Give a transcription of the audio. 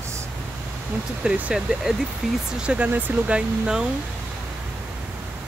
Muito triste. É difícil chegar nesse lugar e não.